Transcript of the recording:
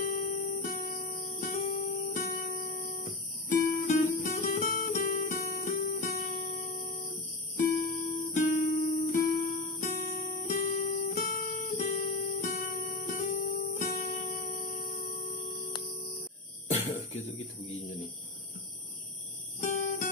Okay, so kita pergi macam ni.